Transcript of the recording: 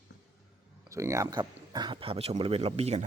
สวยงามครับพาไปชมบริเวณล็อบบี้กัน